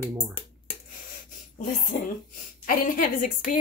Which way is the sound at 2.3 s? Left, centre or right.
Left.